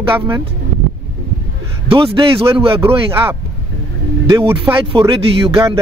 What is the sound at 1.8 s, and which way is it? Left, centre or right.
A man's voice, centre.